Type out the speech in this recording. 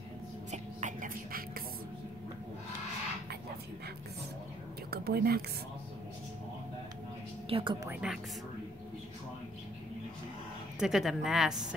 Say, I love you, Max. I love you, Max. You're a good boy, Max. You're a good boy, Max. Look at the mess.